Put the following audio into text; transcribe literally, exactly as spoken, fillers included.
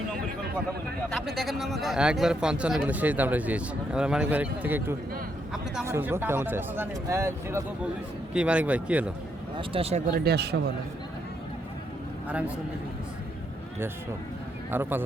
আপনি দেখেন না আমাকে। একবারে পঞ্চান্ন কিন্তু সেই দামটা দিয়েছে। আমরা মানিক ভাই থেকে একটু শুনবো কেমন চাইছে। কি মানিক ভাই, কি হলো? লাস্ট আসে একবারে দেড়শো বলে, আর আমি চল্লিশ বলেছি। দেড়শো, আরও পাঁচ।